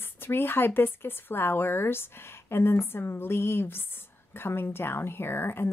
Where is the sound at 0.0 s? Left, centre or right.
Left.